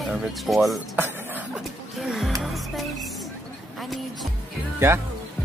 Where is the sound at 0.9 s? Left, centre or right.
Right.